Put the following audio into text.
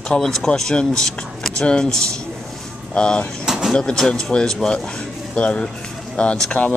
Comments, questions, concerns. No concerns, please, but whatever. Just comment.